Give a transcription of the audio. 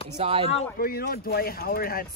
Inside. Bro, you know Dwight Howard had.